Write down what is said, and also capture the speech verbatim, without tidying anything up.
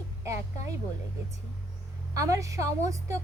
একাই বলে গেছি। আমার সমস্ত।